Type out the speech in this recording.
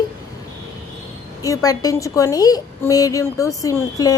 ఇవి పట్టించుకొని medium to SIM flame.